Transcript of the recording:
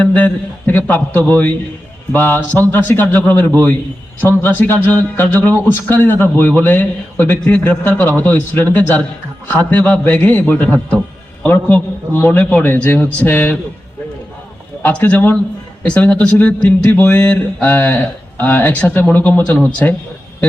স্টুডেন্টদের থেকে প্রাপ্ত বই বা সন্ত্রাসী কার্যক্রমের বই, সন্ত্রাসী কার্যক্রমে উস্কানিদাতা বই বলে ওই ব্যক্তিকে গ্রেফতার করা হতো, ওই স্টুডেন্টকে যার হাতে বা ব্যাগে এই বইটা থাকতো। আমার খুব মনে পড়ে যে হচ্ছে আজকে যেমন ইসলামী ছাত্র শিবিরের তিনটি বইয়ের একসাথে মোড়ক উন্মোচন হচ্ছে।